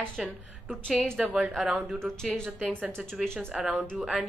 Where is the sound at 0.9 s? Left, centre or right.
Centre.